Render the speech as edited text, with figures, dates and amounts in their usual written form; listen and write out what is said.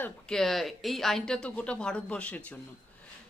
এই আইনটা তো গোটা ভারতবর্ষের জন্য।